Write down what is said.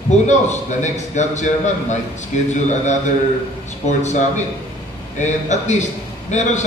Who knows, the next GAB chairman might schedule another sports summit. And at least, meron.